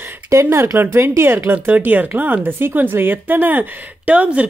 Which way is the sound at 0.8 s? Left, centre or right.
Right.